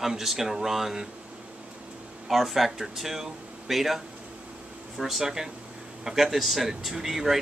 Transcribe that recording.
I'm just going to run rFactor 2 beta for a second. I've got this set at 2D right